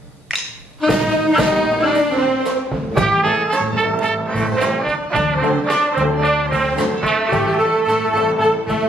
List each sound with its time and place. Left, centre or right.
0.8 s music: centre
3.0 s music: centre
3.5 s brass instrument: centre
5.7 s music: centre
7.3 s music: centre